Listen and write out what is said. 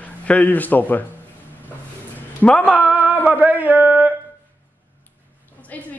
Ga je hier verstoppen. Mama, waar ben je? Wat eten we?